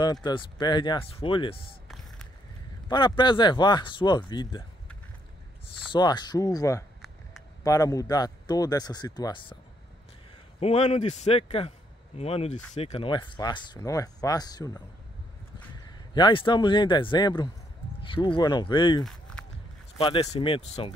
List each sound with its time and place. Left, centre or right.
0.0 s a man's voice: centre
2.9 s a man's voice: centre
5.9 s a man's voice: centre
10.6 s speech: left
16.2 s speech: centre
19.0 s a sound: centre
20.0 s speech: left